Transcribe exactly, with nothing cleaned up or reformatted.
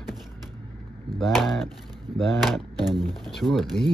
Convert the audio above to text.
That, that, and two of these.